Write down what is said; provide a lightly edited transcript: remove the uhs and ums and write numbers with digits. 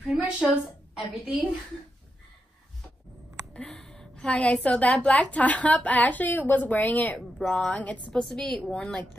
Pretty much shows everything. Hi guys, so that black top, I actually was wearing it wrong. It's supposed to be worn like